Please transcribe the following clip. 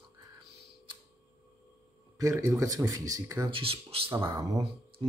Per educazione fisica ci spostavamo.